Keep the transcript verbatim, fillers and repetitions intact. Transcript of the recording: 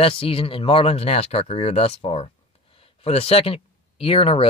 Best season in Marlin's NASCAR career thus far. For the second year in a row,